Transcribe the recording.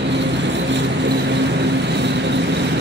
(no speech)